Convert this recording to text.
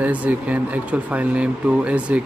SJCAM actual file name to SJCAM.